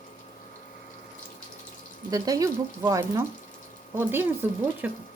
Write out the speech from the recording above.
Додаю буквально один зубочок.